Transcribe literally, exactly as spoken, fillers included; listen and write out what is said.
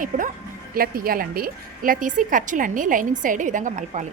ఇప్పుడు ఇలా తీయాలండి. ఇలా తీసి ఖర్చులన్నీ లైనింగ్ సైడ్ ఈ విధంగా మలపాలి.